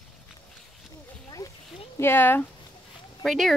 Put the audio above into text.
Yeah. Right there.